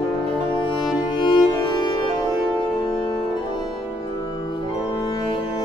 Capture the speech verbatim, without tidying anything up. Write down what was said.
(no speech)